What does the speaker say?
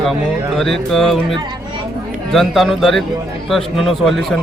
કામો દરેક જનતાનો દરેક પ્રશ્નનો સોલ્યુશન.